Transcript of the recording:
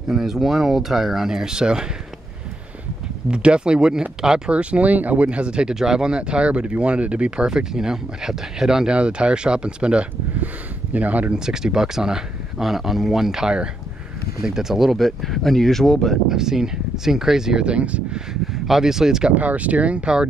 And there's one old tire on here, so definitely wouldn't, I personally, I wouldn't hesitate to drive on that tire, but if you wanted it to be perfect, you know, I'd have to head on down to the tire shop and spend a, you know, 160 bucks on one tire. I think that's a little bit unusual, but I've seen crazier things. Obviously, it's got power steering, power